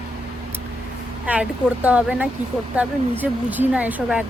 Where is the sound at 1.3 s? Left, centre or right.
Centre.